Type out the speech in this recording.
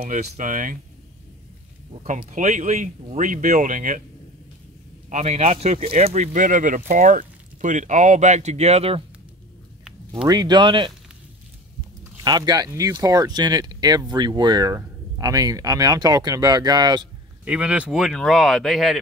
On this thing, we're completely rebuilding it. I mean, I took every bit of it apart, put it all back together, redone it. I've got new parts in it everywhere. I mean, I'm talking about, guys, even this wooden rod, they had it.